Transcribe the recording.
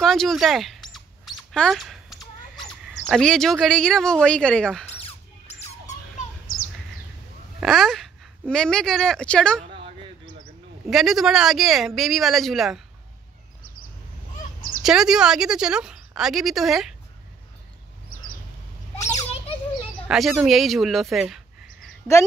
कौन झूलता है? हाँ, अब ये जो करेगी ना वो वही करेगा। हाँ, मैं कर रहे, चढ़ो गन्नू, तुम्हारा आगे है बेबी वाला झूला। चलो दियो आगे तो चलो, आगे भी तो है। अच्छा तुम यही झूल लो फिर। गन्नू।